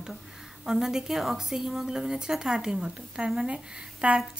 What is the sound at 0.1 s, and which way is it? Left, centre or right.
A woman's voice, centre.